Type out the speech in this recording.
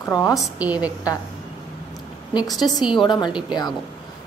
Cross A vector. Next சியோட multiply ஆகும்.